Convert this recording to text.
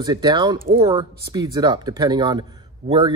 It down or speeds it up depending on where